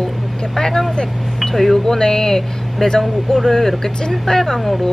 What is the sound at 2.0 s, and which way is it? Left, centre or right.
Speech, left.